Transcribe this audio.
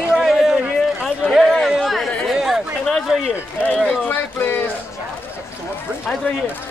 Eyes right here. Eyes right here. And eyes right here. There you go. This way, please. Eyes right here.